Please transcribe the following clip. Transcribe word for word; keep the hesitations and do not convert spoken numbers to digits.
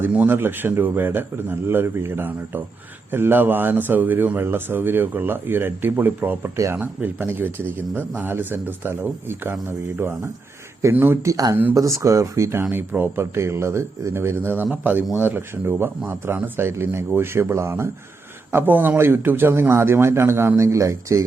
പതിമൂന്നര ലക്ഷം രൂപയുടെ ഒരു നല്ലൊരു വീടാണ് കേട്ടോ. എല്ലാ വാഹന സൗകര്യവും വെള്ള സൗകര്യവും ഒക്കെ ഉള്ള ഈ ഒരു അടിപൊളി പ്രോപ്പർട്ടിയാണ് വിൽപ്പനയ്ക്ക് വെച്ചിരിക്കുന്നത്. നാല് സെൻറ്റ് സ്ഥലവും ഈ കാണുന്ന വീടുമാണ്. എണ്ണൂറ്റി അൻപത് സ്ക്വയർ ഫീറ്റ് ആണ് ഈ പ്രോപ്പർട്ടി ഉള്ളത്. ഇതിന് വരുന്നത് പറഞ്ഞാൽ പതിമൂന്നര ലക്ഷം രൂപ മാത്രമാണ്. സ്ലൈറ്റ്ലി നെഗോഷ്യബിൾ ആണ്. അപ്പോൾ നമ്മളെ യൂട്യൂബ് ചാനൽ നിങ്ങൾ ആദ്യമായിട്ടാണ് കാണുന്നതെങ്കിൽ ലൈക്ക് ചെയ്യുക.